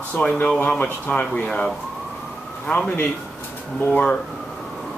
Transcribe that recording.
So I know how much time we have. How many more?